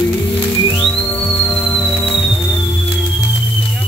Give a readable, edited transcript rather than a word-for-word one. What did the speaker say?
(no speech)